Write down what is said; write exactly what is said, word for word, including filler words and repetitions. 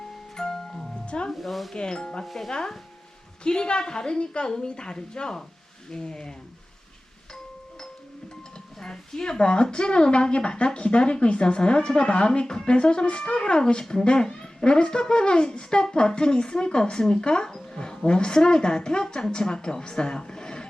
그렇죠? 이렇게 막대가 길이가 다르니까 음이 다르죠? 네. 자, 뒤에 멋진 음악이 마다 기다리고 있어서요. 제가 마음이 급해서 좀 스톱을 하고 싶은데 여러분 스톱 버튼이, 스톱 버튼이 있습니까? 없습니까? 없습니다. 태엽 장치밖에 없어요.